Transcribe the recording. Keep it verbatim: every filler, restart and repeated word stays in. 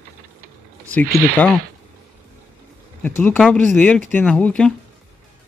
Isso aqui do carro. É tudo carro brasileiro que tem na rua aqui, ó.